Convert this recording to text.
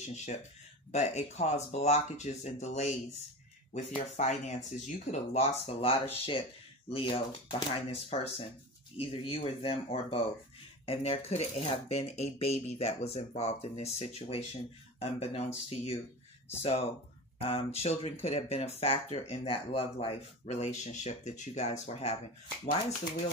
Relationship, but it caused blockages and delays with your finances. You could have lost a lot of shit, Leo, behind this person, either you or them or both. And there could have been a baby that was involved in this situation, unbeknownst to you. So children could have been a factor in that love life relationship that you guys were having. Why is the Wheel